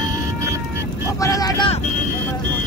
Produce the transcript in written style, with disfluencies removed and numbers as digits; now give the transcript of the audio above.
ओ परत.